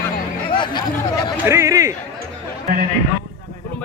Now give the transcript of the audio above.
Ri रि।